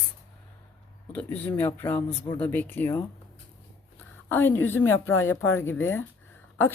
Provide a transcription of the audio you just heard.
Bu da üzüm yaprağımız burada bekliyor. Aynı üzüm yaprağı yapar gibi.